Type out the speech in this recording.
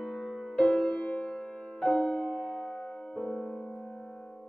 (no speech)